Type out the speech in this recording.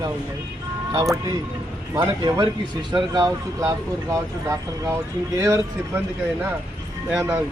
ఉన్నాయి. కాబట్టి మనకి ఎవరికి సిస్టర్ కావచ్చు, క్లాస్ 4 కావచ్చు, డాక్టర్ కావచ్చు, ఇంకెవరికి సిబ్బందికైనా ఏమైనా.